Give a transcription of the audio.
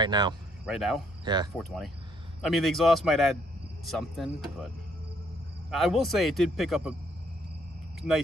Right now? Right now? Yeah. 420. I mean, the exhaust might add something, but I will say it did pick up a nice.